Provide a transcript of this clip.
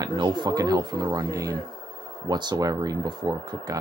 No fucking help from the run game whatsoever, even before Cook got.